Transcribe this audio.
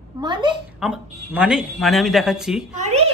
মানে? মানে মানে আমি দেখাচ্ছি। আরে।